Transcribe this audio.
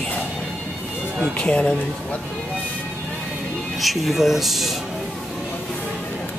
Buchanan, Chivas.